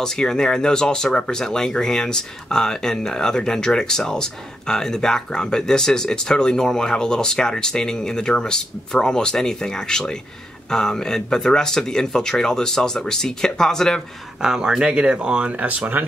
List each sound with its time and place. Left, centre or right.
0.0 s speech: centre
14.4 s speech: centre; by 16.1 s right